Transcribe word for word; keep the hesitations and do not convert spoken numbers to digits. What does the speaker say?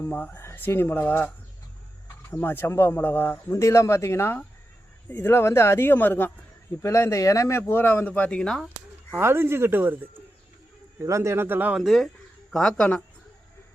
ஆமாம், சீனி மிளகா, ஆமாம், சம்பா மிளகா. முந்தியெல்லாம் பார்த்தீங்கன்னா இதெல்லாம் வந்து அதிகமாக இருக்கும். இப்போல்லாம் இந்த இனமே பூரா வந்து பார்த்திங்கன்னா அழிஞ்சிக்கிட்டு வருது. இதெல்லாம் இந்த இனத்தெல்லாம் வந்து காக்கணும்.